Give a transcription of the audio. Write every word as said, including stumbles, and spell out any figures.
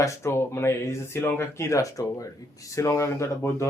রাষ্ট্র, মানে এই যে শ্রীলঙ্কা কি রাষ্ট্র, শ্রীলঙ্কা কিন্তু একটা বৌদ্ধ।